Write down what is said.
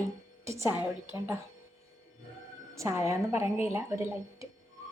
Light ചായ കുടിക്കാം കേട്ടോ. ചായ എന്ന് പറയാൻ കഴിയില്ല, ഒരു ലൈറ്റ്.